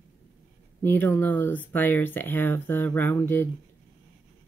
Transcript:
Needle nose pliers that have the rounded